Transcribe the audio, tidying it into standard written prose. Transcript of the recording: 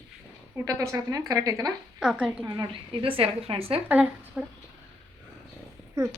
ಊಟ ತೋರ್ಸಾಕತ್ತೀನಿ, ಕರೆಕ್ಟ್ ಐತಲ್ಲ? ಹಾಂ, ಕರೆಕ್ಟ್. ಹಾಂ, ನೋಡಿರಿ, ಇದು ಸೆರಗು ಫ್ರೆಂಡ್ಸ್. ಅಲ್ಲ. ಹ್ಞೂ.